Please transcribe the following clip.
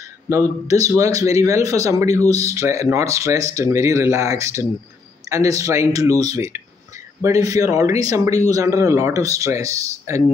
Now, this works very well for somebody who's not stressed and very relaxed and is trying to lose weight. But if you're already somebody who's under a lot of stress and